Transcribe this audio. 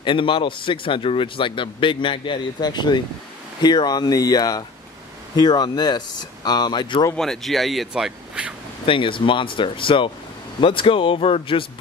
And the Model 600, which is like the big Mac Daddy. It's actually here on this. I drove one at GIE. It's like, thing is monster. So let's go over just